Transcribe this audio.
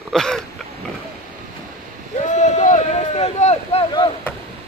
You're still good. You're still good. Go, go.